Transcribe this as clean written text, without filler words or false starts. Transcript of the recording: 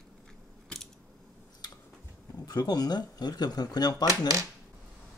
별거 없네. 이렇게 그냥 빠지네.